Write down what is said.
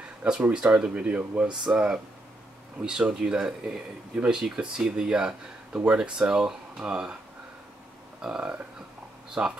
That's where we started the video. Was we showed you that you basically could see the WordAccel software.